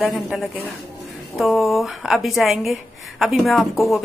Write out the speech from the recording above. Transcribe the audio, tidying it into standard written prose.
आधा घंटा लगेगा। तो अभी जाएंगे, अभी मैं आपको वो।